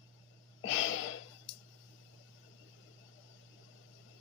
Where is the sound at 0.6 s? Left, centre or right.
Left.